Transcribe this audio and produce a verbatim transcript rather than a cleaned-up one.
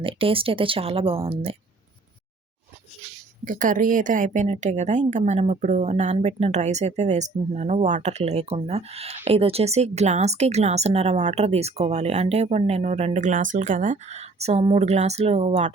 Taste అయితే చాలా బాగుంది. ఇంకా కర్రీ అయితే అయిపోయినట్టే కదా. ఇంకా మనం ఇప్పుడు నానబెట్టిన రైస్ అయితే వేసుకుంటున్నాను వాటర్ లేకుండా. ఇది వచ్చేసి గ్లాస్కి గ్లాసున్నర వాటర్ తీసుకోవాలి. అంటే ఇప్పుడు నేను రెండు గ్లాసులు కదా, సో మూడు గ్లాసులు వాటర్.